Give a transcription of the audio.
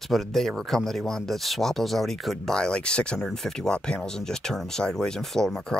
But if they ever come that he wanted to swap those out, he could buy like 650 watt panels and just turn them sideways and float them across.